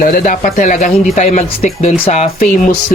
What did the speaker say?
Na dapat talagang hindi tayo mag-stick dun sa famous.